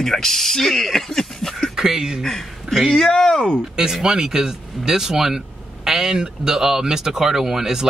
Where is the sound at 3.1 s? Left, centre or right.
Centre.